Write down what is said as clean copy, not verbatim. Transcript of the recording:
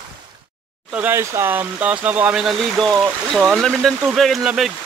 So guys, tapos na po kami ng ligo. So, ang lamig ng tubig, ang lamig.